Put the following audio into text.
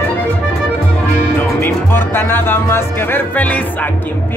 No me importa nada más que ver feliz a quien.